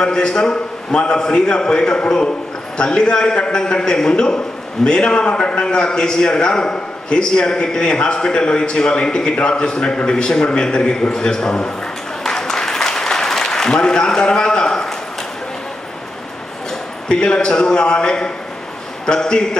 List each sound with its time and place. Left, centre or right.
0.0 s a man's voice: centre
12.2 s applause: centre
17.1 s a man's voice: left